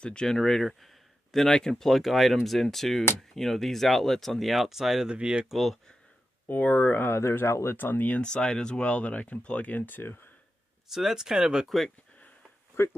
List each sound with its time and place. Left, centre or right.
0.0 s speech: centre
5.1 s speech: centre
5.5 s speech: centre
6.4 s speech: left
6.9 s speech: left
7.7 s speech: left
8.2 s speech: centre; by 10.3 s left
10.9 s speech: centre
11.6 s speech: centre
12.8 s speech: left